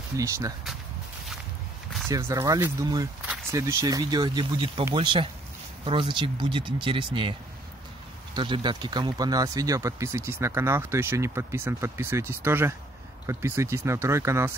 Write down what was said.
Отлично. Все взорвались. Думаю, следующее видео, где будет побольше розочек, будет интереснее. Что ж, ребятки, кому понравилось видео, подписывайтесь на канал. Кто еще не подписан, подписывайтесь тоже. Подписывайтесь на второй канал.